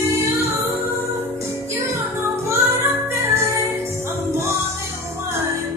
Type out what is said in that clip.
You know what I'm feeling. I'm more than what.